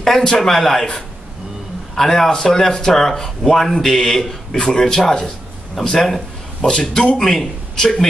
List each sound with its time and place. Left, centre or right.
0.0 s a man's voice: centre
2.0 s a man's voice: centre
5.9 s a sound: centre
6.7 s a man's voice: centre
7.2 s a man's voice: centre